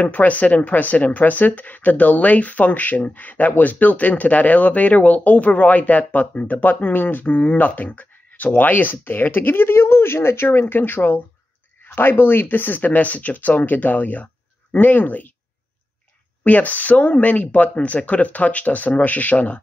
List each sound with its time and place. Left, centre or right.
0.0 s speech: left
16.4 s speech: left